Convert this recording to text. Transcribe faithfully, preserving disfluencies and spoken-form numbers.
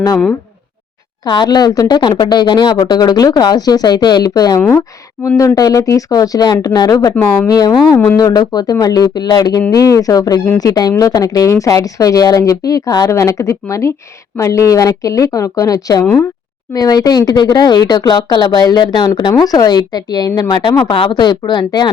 ఉన్నాము. కార్లో వెళ్తుంటే కనపడ్డాయి కానీ ఆ పుట్టగొడుగులు క్రాస్ చేసి అయితే వెళ్ళిపోయాము. ముందు ఉంటాయిలే తీసుకోవచ్చులే అంటున్నారు. బట్ మా మమ్మీ ఏమో ముందు ఉండకపోతే మళ్ళీ పిల్ల అడిగింది, సో ప్రెగ్నెన్సీ టైంలో తన క్రేవింగ్ సాటిస్ఫై చేయాలని చెప్పి కారు వెనక్కి తిప్పమని మళ్ళీ వెనక్కి వెళ్ళి కొనుక్కొని వచ్చాము. మేమైతే ఇంటి దగ్గర ఎయిట్ ఓ క్లాక్ అలా బయలుదేరదాం అనుకున్నాము. So eight thirty అయిందనమాట. మా పాపతో ఎప్పుడు అంతే.